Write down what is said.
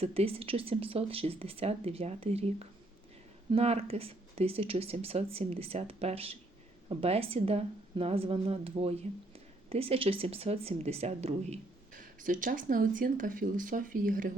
Це 1769 рік. Наркис, 1771. Бесіда, названа «Двоє», 1772. Сучасна оцінка філософії.